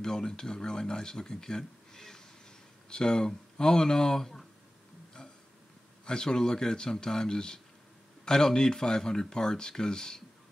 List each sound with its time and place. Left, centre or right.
0.0 s speech: centre
6.0 s speech: centre